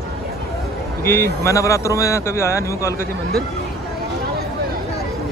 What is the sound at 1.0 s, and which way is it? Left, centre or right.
Speech, centre.